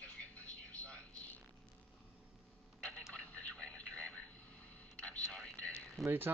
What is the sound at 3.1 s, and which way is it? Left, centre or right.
Radio, left.